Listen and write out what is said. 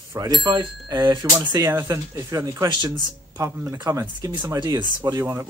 Friday 5. If you want to see anything, if you have any questions, pop them in the comments. Give me some ideas. What do you want?